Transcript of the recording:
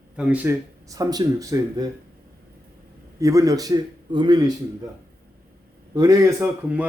당시 36세인데 이분 역시 음인이십니다. 은행에서 근무.